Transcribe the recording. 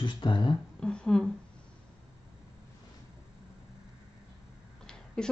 Asustada. Ujú. Es